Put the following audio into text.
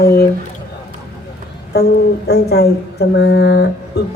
ตั้งใจจะมา